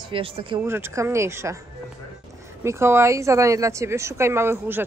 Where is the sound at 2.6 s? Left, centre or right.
Centre.